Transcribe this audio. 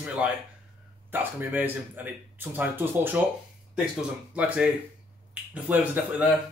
Like, that's going to be amazing, and it sometimes does fall short. This doesn't. Like I say, the flavours are definitely there.